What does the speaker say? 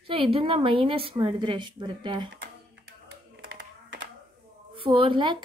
So ಇದನ್ನು minus ಮಾಡಿದ್ರೆ ಎಷ್ಟು ಬರುತ್ತೆ? 4 lakh.